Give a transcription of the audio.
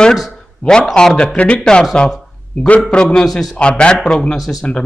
Words, what are the predictors of good prognosis or bad prognosis என்ற.